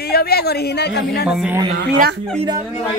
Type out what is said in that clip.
Y yo bien original caminando. Mira, mira, mira.